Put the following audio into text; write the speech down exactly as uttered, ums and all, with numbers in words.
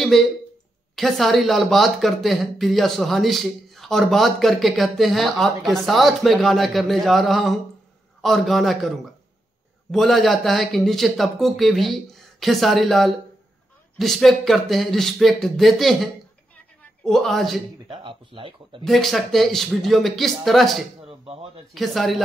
में खेसारी लाल बात करते हैं प्रिया सोहानी से और बात करके कहते हैं आपके साथ मैं गाना करने जा रहा हूं और गाना करूंगा। बोला जाता है कि नीचे तबकों के भी खेसारी लाल रिस्पेक्ट करते हैं, रिस्पेक्ट देते हैं। वो आज बेटा आप उस लायक हो देख सकते हैं इस वीडियो में किस तरह से खेसारी लाल।